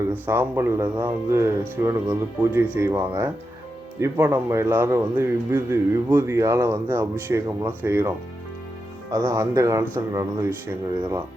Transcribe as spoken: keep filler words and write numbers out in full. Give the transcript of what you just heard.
சாம்பலில் தான் வந்து சிவனுக்கு வந்து பூஜை செய்வாங்க. இப்போ நம்ம எல்லோரும் வந்து விபூதி விபூதியால் வந்து அபிஷேகம்லாம் செய்கிறோம். அதான் அந்த காலத்தில் நடந்த விஷயங்கள் இதெல்லாம்.